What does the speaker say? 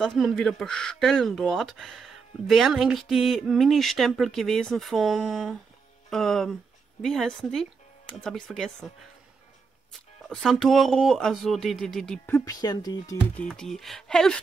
Dass man wieder bestellen dort. Wären eigentlich die Mini-Stempel gewesen von, wie heißen die? Jetzt habe ich es vergessen. Santoro, also die Püppchen, die Hälfte.